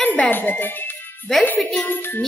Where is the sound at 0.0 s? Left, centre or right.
Left.